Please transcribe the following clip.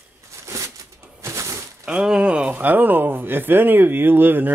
I don't know if any of you live in